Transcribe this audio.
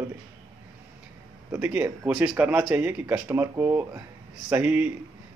दे। तो देखिए, कोशिश करना चाहिए कि कस्टमर को सही।